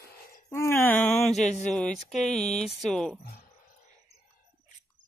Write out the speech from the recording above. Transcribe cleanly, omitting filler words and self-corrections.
Não, Jesus, que isso?